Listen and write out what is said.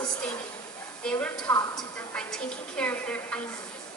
Sustaining, they were taught that by taking care of their ʻāina,